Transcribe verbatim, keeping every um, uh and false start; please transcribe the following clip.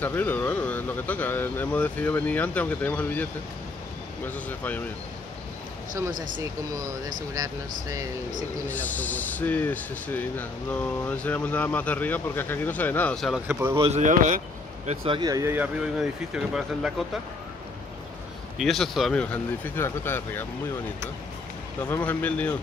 Terrible, pero bueno, es lo que toca. Hemos decidido venir antes, aunque tenemos el billete. Eso es fallo mío. Somos así como de asegurarnos el sitio en el autobús. Sí, sí, sí, nada, no enseñamos nada más de Riga porque es que aquí no se ve nada. O sea, lo que podemos enseñaros es esto de aquí. Ahí, ahí arriba hay un edificio que parece el Dakota. Y eso es todo, amigos, el edificio Dakota de Riga, muy bonito, ¿eh? Nos vemos en Vilnius.